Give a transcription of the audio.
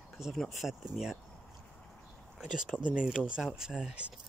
because I've not fed them yet. I just put the noodles out first.